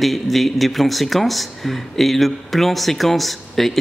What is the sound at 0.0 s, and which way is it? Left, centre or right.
Speech, centre.